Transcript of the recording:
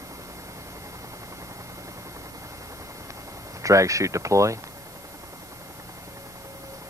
Drag chute deploy.